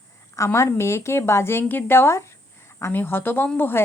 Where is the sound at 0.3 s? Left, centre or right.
Left.